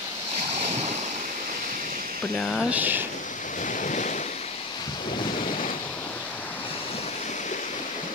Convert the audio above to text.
Пляж.